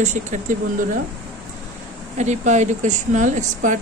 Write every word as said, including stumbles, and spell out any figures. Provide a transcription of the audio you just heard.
শিক্ষার্থী বন্ধুরা, Ripa educational expert.